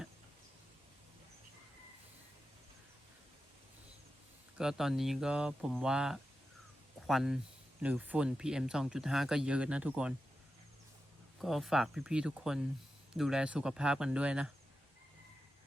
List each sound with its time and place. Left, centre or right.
4.5 s speech: centre
11.3 s speech: centre